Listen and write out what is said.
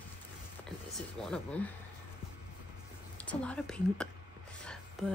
And this is one of them. It's a lot of pink, but.